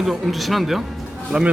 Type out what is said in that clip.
엄청 실한데요? 라면.